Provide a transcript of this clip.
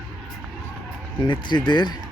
নেত্রীদের।